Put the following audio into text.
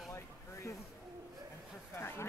Not